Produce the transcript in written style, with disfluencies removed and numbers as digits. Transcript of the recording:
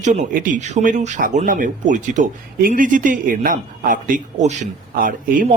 জন্য এটি সুমেরু সাগর নামেও পরিচিত। ইংরেজিতে এর নাম আর্কটিক ওশন। আর এই